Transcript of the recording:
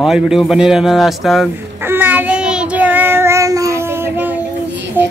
हमारी वीडियो में बने रहना आज तक। हमारे वीडियो में बने।